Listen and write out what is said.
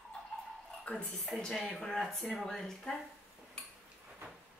Consistenza, cioè colorazione proprio del tè.